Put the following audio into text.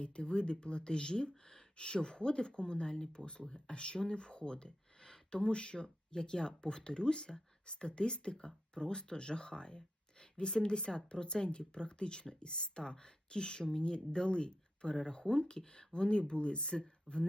Види платежів, що входить в комунальні послуги, а що не входить. Тому що, як я повторюся, статистика просто жахає. 80% практично із 100, ті, що мені дали перерахунки, вони були з